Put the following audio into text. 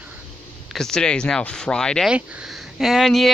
Because today is now Friday. And yeah,